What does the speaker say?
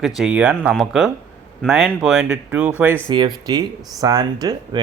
ചെയ്യാൻ നമുക്ക് 9.25 CFT sand.